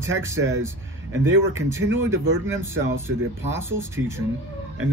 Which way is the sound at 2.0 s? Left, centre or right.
Centre.